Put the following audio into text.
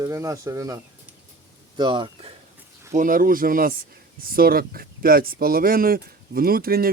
Ширина, ширина. Так. По наружі у нас 45,5, внутрішнє.